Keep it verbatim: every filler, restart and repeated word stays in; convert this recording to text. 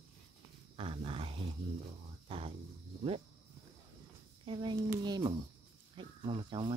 甘えん坊タイム。かわいいね、もも。はい、ももちゃんお待